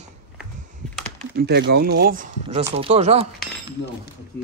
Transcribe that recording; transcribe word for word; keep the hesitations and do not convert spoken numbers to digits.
Vamos pegar o novo. Já soltou já? Não, aqui.